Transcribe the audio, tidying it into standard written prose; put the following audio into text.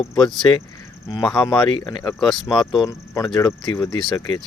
વધશે. મહામારી અને અકસ્માતો પણ ઝડપથી વધી શકે છે.